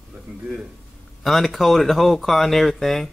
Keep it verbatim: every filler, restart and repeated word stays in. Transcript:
Looking good. Undercoated the whole car and everything.